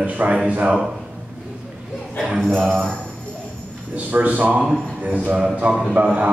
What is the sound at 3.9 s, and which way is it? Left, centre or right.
A man's voice, right.